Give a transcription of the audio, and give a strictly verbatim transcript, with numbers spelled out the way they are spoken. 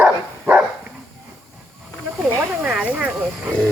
มันผูกว่าทางหนาได้ทางนี่